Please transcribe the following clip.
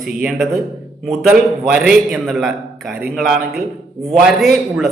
ചെയ്യേണ്ടത്. മുതൽ വരെ എന്നുള്ള കാര്യങ്ങളാണെങ്കിൽ വരെ ഉള്ള.